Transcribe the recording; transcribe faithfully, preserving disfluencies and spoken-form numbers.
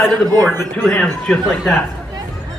Of the board with two hands just like that.